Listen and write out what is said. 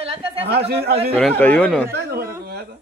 41.